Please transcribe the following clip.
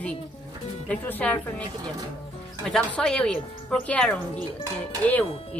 Daí trouxeram para mim aqui dentro. Mas estava só eu e ele. Porque era um dia que eu e